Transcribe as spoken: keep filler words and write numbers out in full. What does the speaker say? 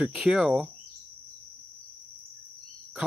To kill.